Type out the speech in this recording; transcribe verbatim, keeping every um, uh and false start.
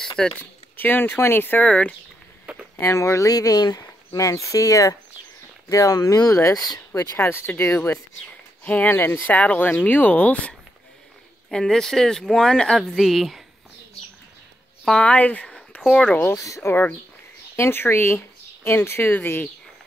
It's the June twenty-third, and we're leaving Mansilla del Mules, which has to do with hand and saddle and mules. And this is one of the five portals or entry into the